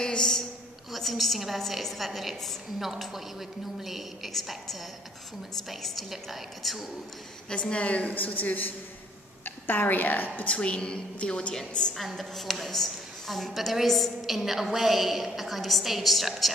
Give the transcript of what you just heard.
What's interesting about it is the fact that it's not what you would normally expect a performance space to look like at all. There's no sort of barrier between the audience and the performers, but there is, in a way, a kind of stage structure.